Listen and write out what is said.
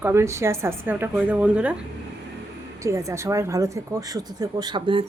Comment, share, সাবস্ক্রাইবটা করে দেবো বন্ধুরা। ঠিক আছে, আর সবাই ভালো থেকো, সুস্থ থেকো, সাবধানে।